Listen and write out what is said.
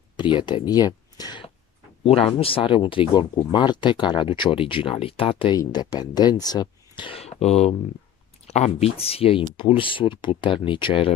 Prietenie. Uranus are un trigon cu Marte care aduce originalitate, independență, ambiție, impulsuri puternice.